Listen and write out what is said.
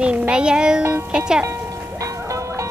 Mayo, ketchup.